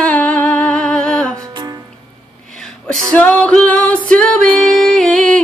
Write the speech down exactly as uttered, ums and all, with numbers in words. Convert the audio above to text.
We're so close to being.